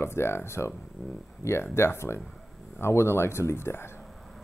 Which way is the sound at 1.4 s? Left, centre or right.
Left.